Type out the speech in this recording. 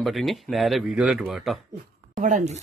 ഇനി നേരെ വീഡിയോയിലോട്ട് പോകാം കേട്ടോ. ഇവിടെ ഉണ്ട്.